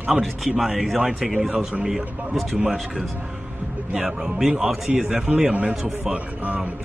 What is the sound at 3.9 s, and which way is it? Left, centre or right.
Speech, centre.